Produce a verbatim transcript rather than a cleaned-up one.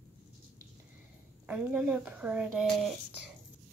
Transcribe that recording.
I'm gonna put it.